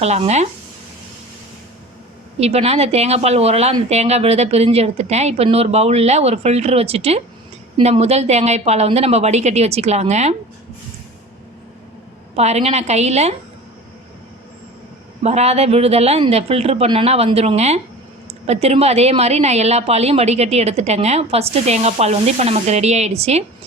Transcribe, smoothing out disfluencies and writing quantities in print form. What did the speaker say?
பார்க்கலாங்க. இப்போ நான் இந்த தேங்காய் பால் ஓரலாக அந்த தேங்காய் விழுதை பிரிஞ்சு எடுத்துட்டேன். இப்போ இன்னொரு பவுலில் ஒரு ஃபில்ட்ரு வச்சுட்டு இந்த முதல் தேங்காய் பாலை வந்து நம்ம வடிகட்டி வச்சுக்கலாங்க. பாருங்கள், நான் கையில் வராத விழுதெல்லாம் இந்த ஃபில்ட்ரு பண்ணோன்னா வந்துருங்க. இப்போ திரும்ப அதே மாதிரி நான் எல்லா பாலையும் வடிகட்டி எடுத்துட்டேங்க. ஃபஸ்ட்டு தேங்காய் பால் வந்து இப்போ நமக்கு ரெடி ஆகிடுச்சு.